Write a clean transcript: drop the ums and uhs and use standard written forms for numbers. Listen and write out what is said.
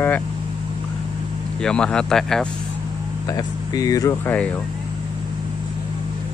Yamaha TF, TF piro kae yo.